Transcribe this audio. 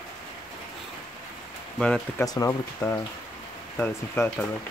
Bueno, en este caso no, porque está desinflada esta rueda.